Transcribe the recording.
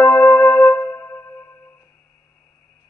(no speech)